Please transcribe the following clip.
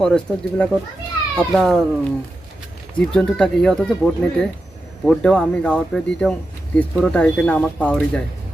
ফৰেষ্টত যিবিলাকত আপোনাৰ জীৱ জন্তু থাকে, সিহঁততো ভোট নিদিয়ে। ভোট দিওঁ আমি গাঁৱৰ পৰা দি দিওঁ, দিছপুৰত আহি কিনে আমাক পাহৰি যায়।